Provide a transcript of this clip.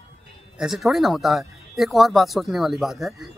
ऐसे थोड़ी ना होता है। एक और बात सोचने वाली बात है।